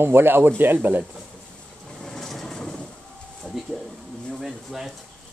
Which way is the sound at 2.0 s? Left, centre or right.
Centre.